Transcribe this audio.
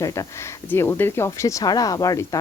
যে ওদেরকে অফিসে ছাড়া আবার।